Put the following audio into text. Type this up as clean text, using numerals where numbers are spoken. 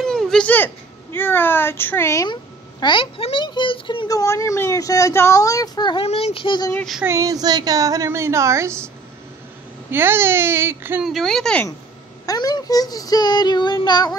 Visit your train, right? 100 million kids couldn't go on your million. So $1 for 100 million kids on your train is like $100 million. Yeah, they couldn't do anything. 100 million kids said you would not.